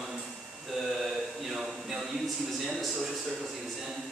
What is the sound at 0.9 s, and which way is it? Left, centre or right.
Speech, centre.